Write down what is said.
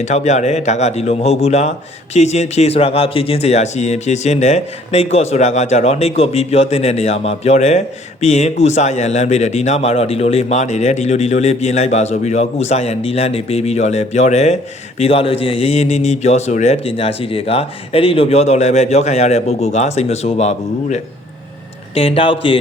ထောက်ပြတယ်ဒါကဒီလိုမဟုတ်ဘူးလား။ဖြေချင်းဖြေဆိုတာကဖြေချင်းစရာရှိရင်ဖြေချင်းတယ်နှိပ်ကွပ်ဆိုတာကကျတော့နှိပ်ကွပ်ပြီးပြောတဲ့နေရာမှာပြောတယ်ပြီးရင်ကုစားရန်လမ်းပေးတယ်ဒီနားမှာတော့ဒီလိုလေးမှားနေတယ်ဒီလိုဒီလိုလေးပြင်လိုက်ပါဆိုပြီးတော့ကုစားရန်နည်းလမ်းတွေပေးပြီးတော့လည်းပြောတယ်ပြီးသွားလို့ချင်းရင်းရင်းနှီးနှီးပြောဆိုတဲ့ပညာရှိတွေကအဲ့ဒီလိုပြောတော့လည်းပဲပြောခံရတဲ့ပုဂ္ဂိုလ်ကစိတ်မဆိုးပါဘူးတဲ့။တင်တောက်ပြေ။